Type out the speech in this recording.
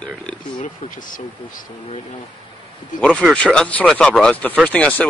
There it is. Dude, what if we're just so wolfstone right now? What if we were? That's what I thought, bro. The first thing I said.